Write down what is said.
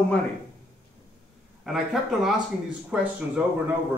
Money. And I kept on asking these questions over and over.